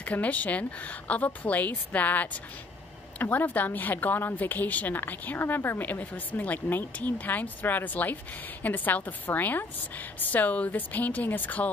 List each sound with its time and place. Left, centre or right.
0.0 s a woman's voice: centre